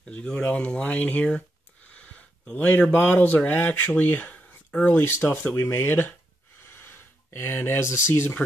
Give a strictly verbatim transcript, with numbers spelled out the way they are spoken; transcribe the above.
As we go down the line here, the lighter bottles are actually early stuff that we made. And as the season